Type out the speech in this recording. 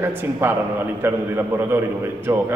Ragazzi imparano all'interno dei laboratori dove giocano.